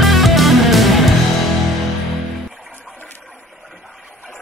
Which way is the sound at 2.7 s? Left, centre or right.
Right.